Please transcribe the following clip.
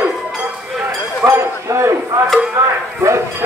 Let's see.